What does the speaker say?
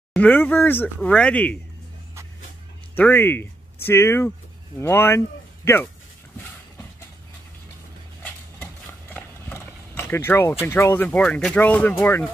Movers ready. 3, 2, 1, go. Control, control is important. Control is important.